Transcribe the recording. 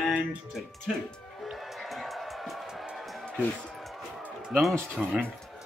And take two. Because last time